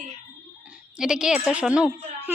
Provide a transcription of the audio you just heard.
এটা কে তোর সোনু?